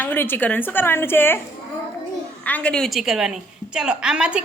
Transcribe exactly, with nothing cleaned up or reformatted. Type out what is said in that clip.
આંગળી ઊંચી કરવાની. શું કરવાનું છે? આંગળી ઊંચી કરવાની. ચલો, આમાંથી.